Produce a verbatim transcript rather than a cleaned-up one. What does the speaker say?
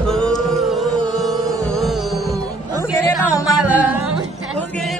Ooh, who's getting on my love? Who's getting